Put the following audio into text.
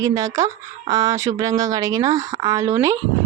దాకా శుభ్రంగా కడిగిన ఆలూని.